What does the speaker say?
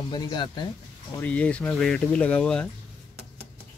Company का आता है और ये इसमें वेट भी लगा हुआ है।